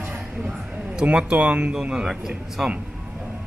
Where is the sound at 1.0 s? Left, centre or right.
Right.